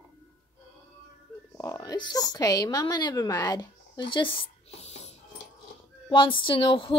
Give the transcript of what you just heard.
Oh, it's okay. Mama never mad. It just wants to know who.